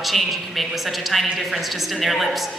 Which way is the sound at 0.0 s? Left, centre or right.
Centre.